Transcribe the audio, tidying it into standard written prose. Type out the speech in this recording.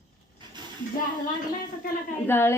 जाळ लागलाय तर त्याला काय? जाळे.